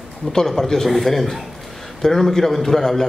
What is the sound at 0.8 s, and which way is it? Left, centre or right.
A man's voice, centre.